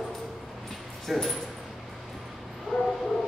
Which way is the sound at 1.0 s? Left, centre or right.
Centre.